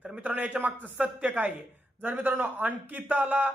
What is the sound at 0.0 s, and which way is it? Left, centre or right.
A man's voice, right.